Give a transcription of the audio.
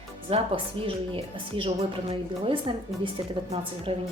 Запах свіжо випраної білизни 219 гривень.